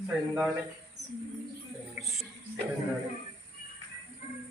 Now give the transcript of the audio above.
Saindane, Saindane.